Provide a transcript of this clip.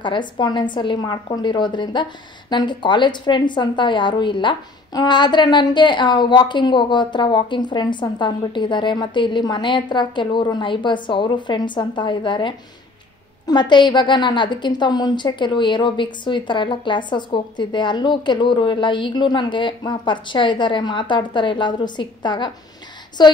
ಕರೆಸ್ಪಾಂಡೆನ್ಸಲ್ಲಿ ಮಾಡ್ಕೊಂಡಿರೋದ್ರಿಂದ ನನಗೆ college friends ಅಂತ ಯಾರೂ ಇಲ್ಲ. ಆದರೆ ನನಗೆ ವಾಕಿಂಗ್ ಹೋಗೋ ಹತ್ರ ವಾಕಿಂಗ್ ಫ್ರೆಂಡ್ಸ್ ಅಂತ ಅಂದ್ಬಿಟ್ಟಿದ್ದಾರೆ. ಮತ್ತು ಇಲ್ಲಿ ಮನೆ ಹತ್ರ ಕೆಲವರು ನೈಬರ್ಸ್ ಅವರು ಫ್ರೆಂಡ್ಸ್ ಅಂತ ಇದ್ದಾರೆ. ಮತ್ತು ಇವಾಗ ನಾನು ಅದಕ್ಕಿಂತ ಮುಂಚೆ ಕೆಲವು ಏರೋಬಿಕ್ಸು ಈ ಥರ ಎಲ್ಲ ಕ್ಲಾಸಸ್ಗೆ ಹೋಗ್ತಿದ್ದೆ. ಅಲ್ಲೂ ಕೆಲವರು ಎಲ್ಲ ಈಗಲೂ ನನಗೆ ಪರಿಚಯ ಇದ್ದಾರೆ, ಮಾತಾಡ್ತಾರೆ ಎಲ್ಲಾದರೂ ಸಿಕ್ಕಿದಾಗ. ಸೊ.